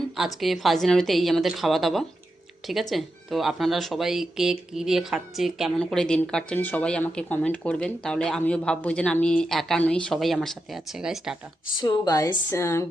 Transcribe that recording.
আজকে 1 জানুয়ারিতে এই আমাদের খাওয়া দাওয়া, ঠিক আছে? তো আপনারা সবাই কে কী দিয়ে খাচ্ছে, কেমন করে দিন কাটছেন, সবাই আমাকে কমেন্ট করবেন, তাহলে আমিও ভাববো যে না, আমি একা নই, সবাই আমার সাথে আছে। Guys, tata. So guys.